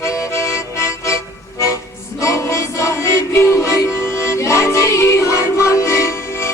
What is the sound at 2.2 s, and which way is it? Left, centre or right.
Music, left.